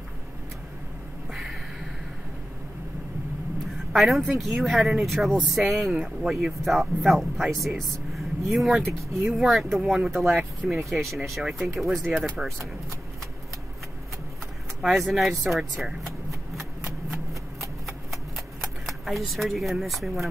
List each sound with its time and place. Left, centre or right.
1.3 s a sound: centre
3.9 s speech: centre
14.8 s speech: centre
17.3 s shuffling cards: right
18.9 s speech: centre